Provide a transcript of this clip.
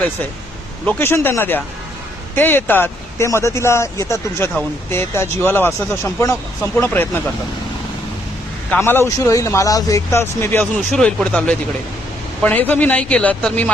आहे, लोकेशन त्यांना द्या. ते येतात, ते मदतीला येतात तुमच्या धावून, ते त्या जीवाला वाचवायचा संपूर्ण संपूर्ण प्रयत्न करतात. कामाला उशीर होईल मला आज, एक तास मे बी अजून उशीर होईल, कुठे चाललोय तिकडे, पण हे जर मी नाही केलं तर मी.